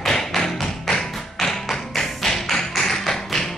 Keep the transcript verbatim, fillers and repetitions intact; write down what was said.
(no speech)